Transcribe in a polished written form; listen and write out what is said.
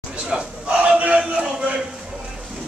Let's go. All night long, baby.